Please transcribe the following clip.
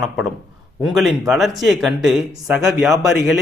காணப்படும். உங்களின் வளர்ச்சியை கண்டு சக வியாபாரிகளே.